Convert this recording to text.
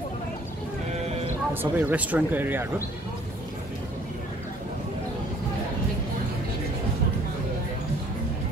सबै रेस्टुरेन्टको एरियाहरू।